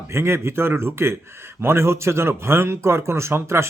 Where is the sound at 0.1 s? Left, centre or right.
Right.